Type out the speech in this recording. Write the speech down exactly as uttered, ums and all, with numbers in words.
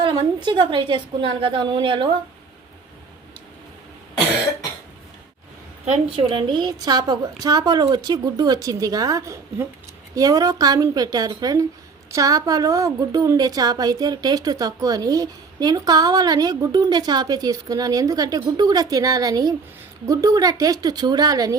మంచిగా ఫ్రై చేసుకున్నాను కదా నూనెలో. ఫ్రెండ్స్ చూడండి, చేప చేపలో వచ్చి గుడ్డు వచ్చిందిగా. ఎవరో కామెంట్ పెట్టారు ఫ్రెండ్, చేపలో గుడ్డు ఉండే చేప అయితే టేస్ట్ తక్కువ అని. నేను కావాలని గుడ్డు ఉండే చేపే తీసుకున్నాను, ఎందుకంటే గుడ్డు కూడా తినాలని, గుడ్డు కూడా టేస్ట్ చూడాలని.